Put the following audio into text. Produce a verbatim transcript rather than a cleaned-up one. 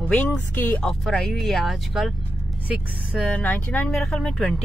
Wings की offer आई हुई है आजकल six ninety nine मेरे ख्याल में ट्वेंटी।